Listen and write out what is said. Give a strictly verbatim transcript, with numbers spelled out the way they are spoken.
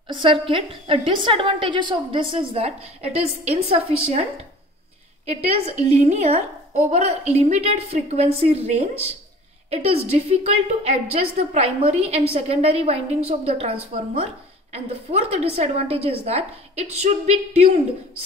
Circuit. The disadvantages of this is that it is insufficient, it is linear over a limited frequency range, it is difficult to adjust the primary and secondary windings of the transformer, and the fourth disadvantage is that it should be tuned.